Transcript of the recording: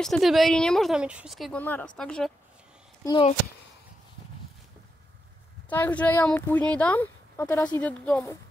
Niestety Bailey nie można mieć wszystkiego naraz, także no. Także ja mu później dam, a teraz idę do domu.